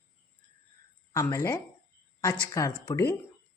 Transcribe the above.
ಆಮೇಲೆ ಅಚ್ಕಾರದ ಪುಡಿ.